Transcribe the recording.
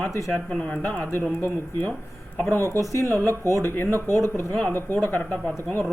மாற்றி ஷேர் பண்ண வேண்டாம், அது ரொம்ப முக்கியம். அப்புறம் உங்கள் கொஸ்டினில் உள்ள கோடு, என்ன கோடு கொடுத்துருக்கோம் அந்த கோடை கரெக்டாக பார்த்துக்கோங்க.